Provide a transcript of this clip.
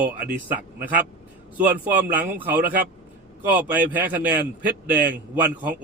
อดิศักดิ์นะครับ ส่วนฟอร์มหลังของเขานะครับ ก็ไปแพ้คะแนนเพชรแดงวันของ